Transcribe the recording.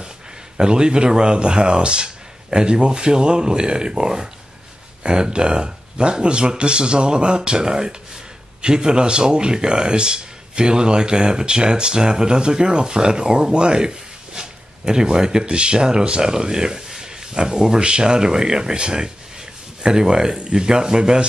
And leave it around the house, and you won't feel lonely anymore. And that was what this is all about tonight. Keeping us older guys feeling like they have a chance to have another girlfriend or wife. Anyway, get the shadows out of the... I'm overshadowing everything. Anyway, you've got my best.